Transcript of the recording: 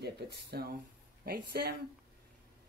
It, but still. Right, Sim?